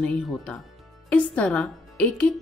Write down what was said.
नहीं होता। इस तरह एक एक।